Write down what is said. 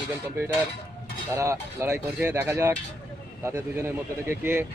দুজন কম্পিটিটর তারা লড়াই করছে, দেখা যাক তাদের দুজনের মধ্যে থেকে কে।